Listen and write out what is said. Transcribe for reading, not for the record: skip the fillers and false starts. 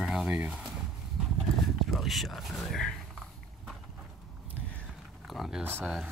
How the it's probably shot there. Go on the other side.